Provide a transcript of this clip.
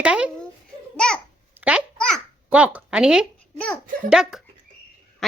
काय? काय? कॉक. आणि हे? डक.